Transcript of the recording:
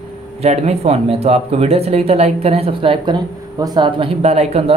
Redmi phone में। तो आपको वीडियो अच्छी लगी तो लाइक करें, सब्सक्राइब करें और साथ में ही बेल आइकन।